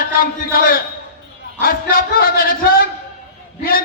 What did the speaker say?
ক্রান্তিকালে আজকে আপনারা দেখেছেন।